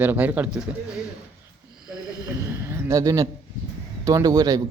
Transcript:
जरा बाहेर काढतोस का? नाही, दोन्ही तोंड वर आहे बघ.